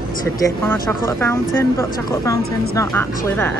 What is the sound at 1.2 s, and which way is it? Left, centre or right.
A woman's voice, centre.